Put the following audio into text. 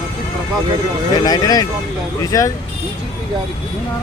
Prabhakar 99 DGP గారికి.